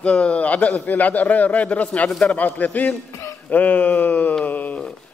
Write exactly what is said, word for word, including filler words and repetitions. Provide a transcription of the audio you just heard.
عدد في العدد الرائد الرسمي عدد أربعة وثلاثين. آه.